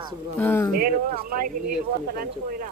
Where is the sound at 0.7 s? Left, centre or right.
Right.